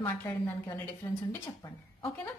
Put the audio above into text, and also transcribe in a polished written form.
మాట్లాడిన దానికి ఏమైనా డిఫరెన్స్ ఉంటే చెప్పండి, ఓకేనా?